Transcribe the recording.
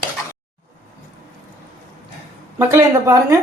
மக்களே, இந்த பாருங்க.